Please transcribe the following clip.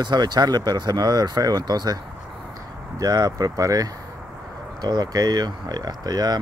Pensaba echarle, pero se me va a ver feo, entonces ya preparé todo aquello hasta allá.